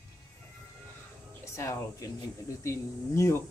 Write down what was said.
Tại sao truyền hình lại đưa tin nhiều?